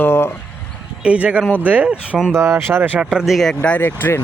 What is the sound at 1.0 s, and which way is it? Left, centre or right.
Speech, centre.